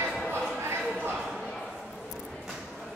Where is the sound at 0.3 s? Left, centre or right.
Right.